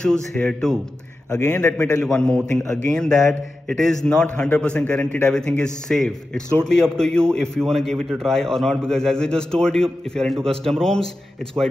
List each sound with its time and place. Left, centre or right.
0.0 s a man's voice: centre
1.3 s a man's voice: left
1.6 s a man's voice: centre